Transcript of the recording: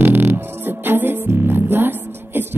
Deposits, my gloss is.